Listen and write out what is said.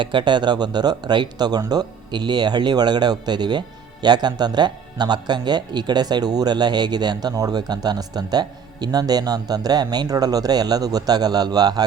ಹೆಕ್ಕಟ್ಟೆ ಹತ್ರ ಬಂದರು ರೈಟ್ ತೊಗೊಂಡು ಇಲ್ಲಿ ಹಳ್ಳಿ ಒಳಗಡೆ ಹೋಗ್ತಾ ಇದ್ದೀವಿ. ಯಾಕಂತಂದರೆ ನಮ್ಮ ಅಕ್ಕಂಗೆ ಈ ಕಡೆ ಸೈಡ್ ಊರೆಲ್ಲ ಹೇಗಿದೆ ಅಂತ ನೋಡಬೇಕಂತ ಅನ್ನಿಸ್ತಂತೆ. ಇನ್ನೊಂದೇನು ಅಂತಂದರೆ, ಮೈನ್ ರೋಡಲ್ಲಿ ಹೋದರೆ ಎಲ್ಲದೂ ಗೊತ್ತಾಗಲ್ಲ ಅಲ್ವಾ?